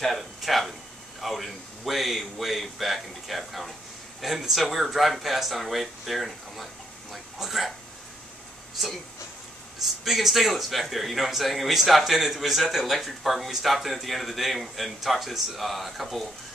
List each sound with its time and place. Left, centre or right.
0.0 s a man's voice: centre
9.8 s a man's voice: centre